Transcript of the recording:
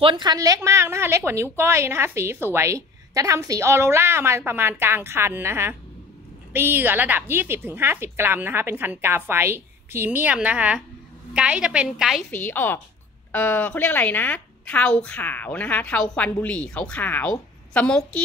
คนคันเล็กมากนะคะ เล็กกว่านิ้วก้อยนะคะ สีสวย จะทำสีออโรรามาประมาณกลางคันนะคะ ตีเหยื่อระดับ 20-50 กรัมนะคะ เป็นคันกาไฟพรีเมียมนะคะ ไกด์จะเป็นไกด์สีออก เขาเรียกอะไรนะ เทาขาวนะคะ เทาควันบุหรี่ขาวๆ smoky.